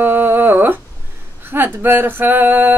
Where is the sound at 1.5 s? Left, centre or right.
Right.